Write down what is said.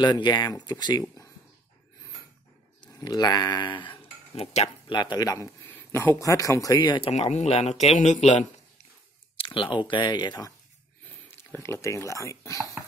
Lên ga một chút xíu là một chập là tự động nó hút hết không khí ở trong ống lên, nó kéo nước lên là ok vậy thôi, rất là tiện lợi.